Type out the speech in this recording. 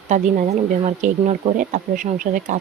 দিই না জানো, বেমারকে ইগনোর করে তারপরে সংসারে কাজ।